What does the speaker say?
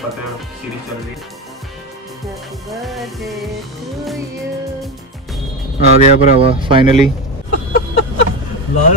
पता है सीरीज चल रही है। Happy birthday to you. आ गया भरावा फाइनली।